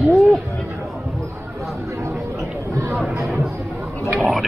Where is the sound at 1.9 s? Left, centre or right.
Right.